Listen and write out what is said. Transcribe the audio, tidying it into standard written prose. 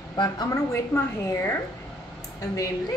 But I'm gonna wet my hair and then